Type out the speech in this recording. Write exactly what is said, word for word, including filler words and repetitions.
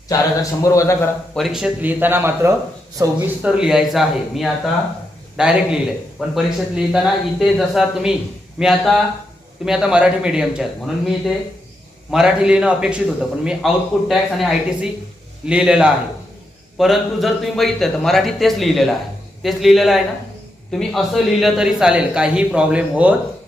चार हजार शंभर वजा करा. परीक्षेत लिहिताना मात्र सविस्तर लिहायचं आहे. मी आता डायरेक्ट लिहिलंय, पण परीक्षेत लिहिताना इथे जसा तुम्ही मी आता तुम्ही आता मराठी मीडियमचे आहात म्हणून मी इथे मराठी लिहिणं अपेक्षित होतं, पण मी आउटपुट टॅक्स आणि I T C लिहिलेला आहे. परंतु जर तुम्ही बघितलं तर मराठीत तेच लिहिलेलं आहे, तेच लिहिलेलं आहे ना. तुम्ही असं लिहिलं तरी चालेल, काही प्रॉब्लेम होत.